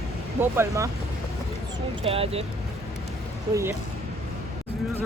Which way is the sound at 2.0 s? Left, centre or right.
Right.